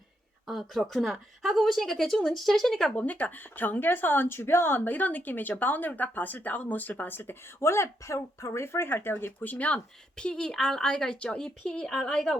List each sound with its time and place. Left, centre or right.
0.4 s speech: centre
2.9 s speech: left
4.9 s speech: left
9.5 s speech: left
9.7 s speech: centre